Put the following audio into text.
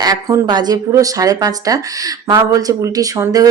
এখন বাজে পুরো 5:30। মা বলছে বুলটি সন্ধে হয়ে।